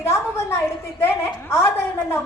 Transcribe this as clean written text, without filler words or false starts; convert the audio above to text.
ವಿರಾಮವನ್ನ ಇಡುತ್ತಿದ್ದೇನೆ. ಆದರೆ ನನ್ನ.